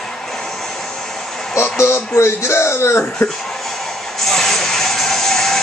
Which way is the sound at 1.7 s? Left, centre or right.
Left.